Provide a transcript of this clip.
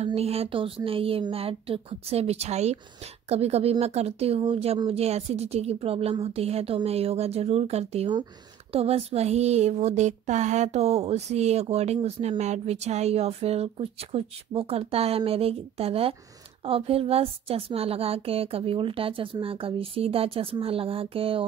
करनी है तो उसने ये मैट खुद से बिछाई। कभी कभी मैं करती हूँ, जब मुझे एसिडिटी की प्रॉब्लम होती है तो मैं योगा ज़रूर करती हूँ। तो बस वही वो देखता है तो उसी अकॉर्डिंग उसने मैट बिछाई और फिर कुछ कुछ वो करता है मेरे तरह। और फिर बस चश्मा लगा के, कभी उल्टा चश्मा कभी सीधा चश्मा लगा के।